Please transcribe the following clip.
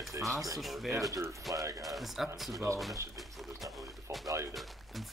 Gras so schwer ist abzubauen. Im